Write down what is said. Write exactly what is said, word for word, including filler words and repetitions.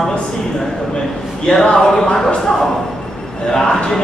Assim, né, também. E era a aula que eu mais gostava. Era arte.